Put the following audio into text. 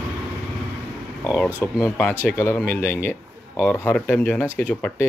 और सब में 5-6 कलर मिल जाएंगे। और हर टाइम जो है ना इसके जो पट्टे।